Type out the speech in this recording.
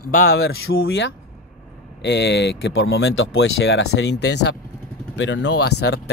Va a haber lluvia, que por momentos puede llegar a ser intensa, pero no va a ser